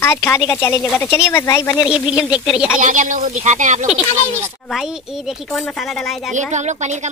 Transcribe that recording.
आज खाने का चैलेंज होगा। तो चलिए बस भाई बने रहिए वीडियो में, देखते रहिए आगे। हम लोग दिखाते हैं आप लोग को। भाई ये देखिए कौन मसाला डलाया जा रहा है। ये तो हम लोग पनीर का।